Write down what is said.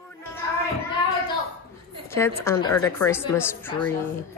Kids under the Christmas tree.